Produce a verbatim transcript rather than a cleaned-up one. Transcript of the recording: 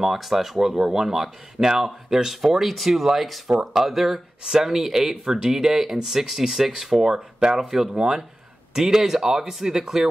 M O C slash World War One M O C. Now, there's forty-two likes for other, seventy-eight for D-Day, and sixty-six for Battlefield one. D-Day is obviously the clear